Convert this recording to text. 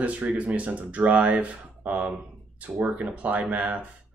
History gives me a sense of drive to work in applied math.